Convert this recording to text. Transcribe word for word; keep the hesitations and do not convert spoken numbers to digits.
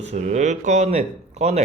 수를 꺼내 꺼낼.